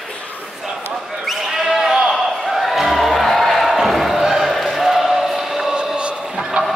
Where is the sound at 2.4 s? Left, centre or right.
Centre.